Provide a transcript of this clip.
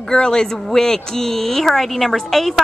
Girl is Wickie. Her ID number is A5.